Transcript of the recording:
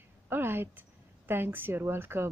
Alright, thanks, you're welcome.